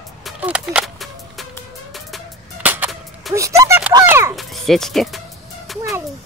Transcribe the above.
Ух ты. Что такое? Сечки. Маленькие.